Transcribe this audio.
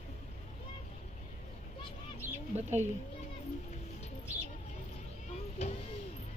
बताइए।